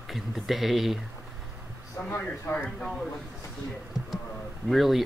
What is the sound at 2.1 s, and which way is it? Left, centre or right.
Speech, left.